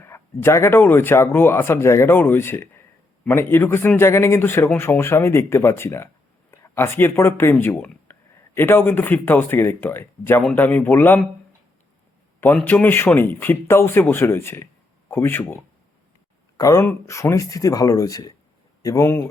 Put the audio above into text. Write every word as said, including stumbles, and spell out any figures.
জায়গাটাও রয়েছে, আগ্রহ আসার জায়গাটাও রয়েছে। মানে এডুকেশন জায়গা নিয়ে কিন্তু সেরকম সমস্যা আমি দেখতে পাচ্ছি না। আজকে এরপরে প্রেম জীবন, এটাও কিন্তু ফিফথ হাউস থেকে দেখতে হয়। যেমনটা আমি বললাম, পঞ্চমী শনি ফিফথ হাউসে বসে রয়েছে, খুবই শুভ, কারণ শনি স্থিতি ভালো রয়েছে এবং।